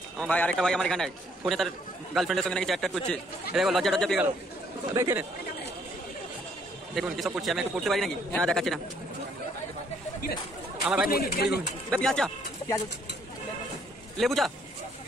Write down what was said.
আমার ভাই, আরেকটা ভাই আমার এখানে ফোনে তার গার্লফ্রেন্ডের সঙ্গে নাকি চ্যাট ট্যাট করছে। দেখো লজ্জা টজ্জা পেয়ে গেল। দেখে দেখুন কি সব করছে। আমি একটু পড়তে পারি নাকি? হ্যাঁ, দেখাচ্ছি না। আমার ভাই পেঁয়াজ চা, লেবু চা।